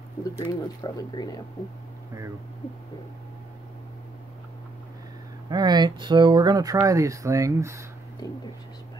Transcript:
The green one's probably green apple. Ew. Alright, so we're going to try these things. I think they're just